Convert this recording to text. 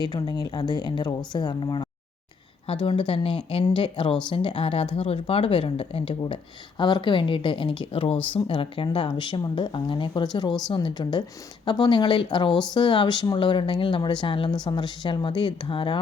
ട്ടുണ്ടെങ്കിൽ അത് എന്റെ റോസ് കാരണമാണ്. അതുകൊണ്ട് തന്നെ എന്റെ റോസിന്റെ ആരാധകർ ഒരുപാട് പേരുണ്ട് എന്റെ കൂടെ. അവർക്ക് വേണ്ടിയിട്ട് എനിക്ക് റോസും ഇറക്കേണ്ട ആവശ്യമുണ്ട്. അങ്ങനെ കുറച്ച് റോസ് വന്നിട്ടുണ്ട്. അപ്പോൾ നിങ്ങളിൽ റോസ് ആവശ്യമുള്ളവരുണ്ടെങ്കിൽ നമ്മുടെ ചാനലൊന്ന് സന്ദർശിച്ചാൽ മതി. ധാരാളം.